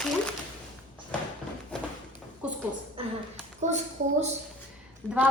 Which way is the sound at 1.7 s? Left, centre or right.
Centre.